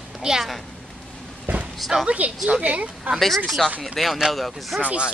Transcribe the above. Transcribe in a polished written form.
All the time. Stalk, Oh, look at stalk it. Even. I'm basically stalking it. They don't know though, because it's not live.